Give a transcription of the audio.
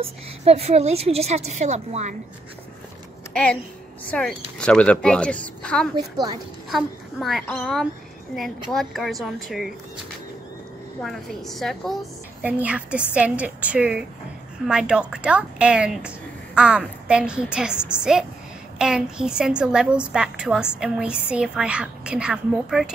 But for Elise, we just have to fill up one. And so with the blood. They just pump with blood. Pump my arm, and then the blood goes onto one of these circles. Then you have to send it to my doctor, and then he tests it, and he sends the levels back to us, and we see if I can have more protein.